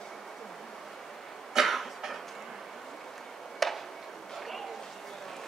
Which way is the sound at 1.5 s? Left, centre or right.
Centre.